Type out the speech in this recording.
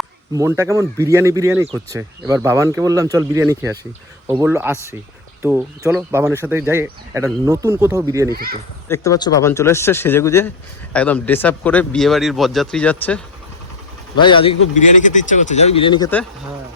মনটা কেমন বিরিয়ানি বিরিয়ানি করছে। এবার বাবানকে বললাম চল বিরিয়ানি খেয়ে আসি, ও বললো আসছি। তো চলো বাবানের সাথে যাই একটা নতুন কোথাও বিরিয়ানি খেতে। দেখতে পাচ্ছ বাবান চলে এসছে সেজে গুজে একদম ড্রেস আপ করে বিয়ে বাড়ির বরযাত্রী যাচ্ছে। ভাই আজকে খুব বিরিয়ানি খেতে ইচ্ছা করছে, যাবি বিরিয়ানি খেতে? হ্যাঁ।